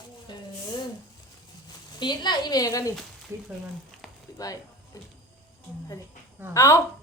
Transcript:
เออ ปิดละอีเมกันนี่ ปิดไปมัน ปิดไว้ เอา